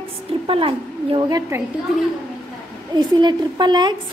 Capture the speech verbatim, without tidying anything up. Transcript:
X triple I ये हो गया ट्वेंटी थ्री, इसीलिए ट्रिपल एक्स।